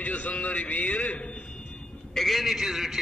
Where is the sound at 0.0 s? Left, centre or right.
Left.